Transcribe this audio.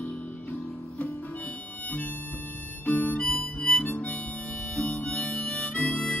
(no speech)